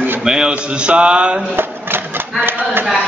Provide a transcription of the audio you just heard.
没有13。